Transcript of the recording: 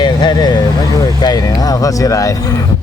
ใครได้มาอยู่ใกล้ๆเนี่ยอ้าวเขาเสียดาย